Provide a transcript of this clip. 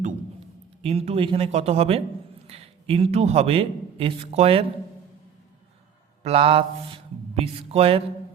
Into এখানে কত হবে? ইন্টু হবে a square plus b square।